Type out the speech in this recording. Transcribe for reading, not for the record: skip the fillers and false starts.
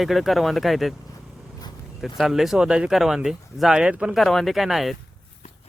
इकडे करवंद काय आहेत, तर चाललंय शोधायचे करवांदे. जाळे आहेत पण करवांदे काय नाही आहेत.